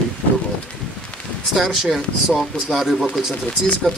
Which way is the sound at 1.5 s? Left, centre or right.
Centre.